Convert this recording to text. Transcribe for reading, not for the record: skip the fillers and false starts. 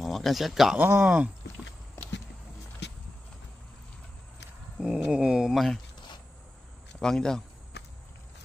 Makan siakap ah. Oh, mai. Abang kita.